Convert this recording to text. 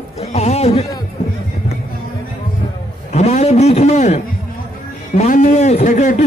आज हमारे बीच में माननीय सेक्रेटरी।